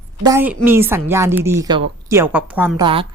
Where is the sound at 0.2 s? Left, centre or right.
Centre.